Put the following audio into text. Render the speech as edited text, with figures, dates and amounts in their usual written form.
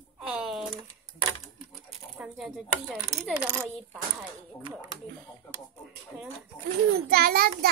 咁就隻豬仔，豬仔就可以擺喺佢呢度，係咯。就啦。